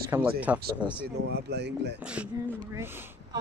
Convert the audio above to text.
Come look tough with us. No habla inglés. Right.